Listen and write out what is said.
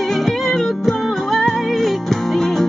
Ever gone away. They ain't.